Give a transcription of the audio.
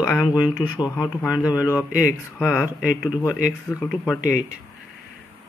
I am going to show how to find the value of x where 8 to the power x is equal to 48.